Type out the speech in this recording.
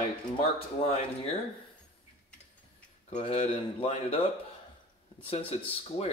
Marked line here. Go ahead and line it up. And since it's square,